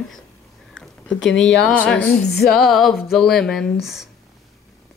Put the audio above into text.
Look in the arms of the lemons.